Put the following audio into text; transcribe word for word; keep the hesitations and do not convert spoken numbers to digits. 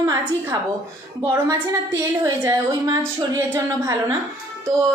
মাছই খাবো। বড় মাছে না তেল হয়ে যায়, ওই মাছ শরীরের জন্য ভালো না। তো।